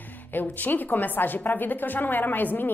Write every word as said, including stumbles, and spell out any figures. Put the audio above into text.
Eu tinha que começar a agir pra vida, que eu já não era mais menina.